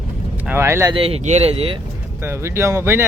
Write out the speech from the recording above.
હવે હાલ્યા જાય ગેરેજે, તો વિડીયોમાં બન્યા.